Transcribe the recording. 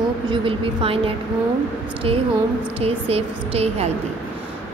Hope you will be fine at home. Stay home, stay safe, stay healthy.